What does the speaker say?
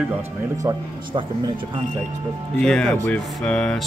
Nougat to me. It looks like a stack of miniature pancakes, but yeah, with